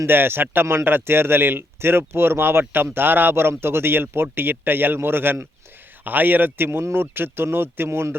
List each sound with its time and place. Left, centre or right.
0.0 s speech: right